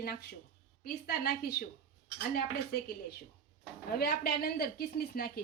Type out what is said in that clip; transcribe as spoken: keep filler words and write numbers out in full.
નાખશું, પિસ્તા નાખીશું અને આપણે શેકી લઈશું. હવે આપણે આની અંદર કિસમિસ નાખીશું.